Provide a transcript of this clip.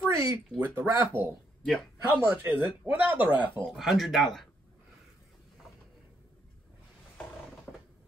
Free with the raffle. Yeah. How much is it without the raffle? $100.